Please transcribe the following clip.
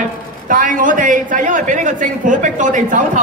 但係我哋就係因為俾呢個政府逼到我哋走投。